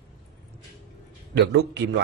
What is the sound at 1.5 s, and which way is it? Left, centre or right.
Speech, right.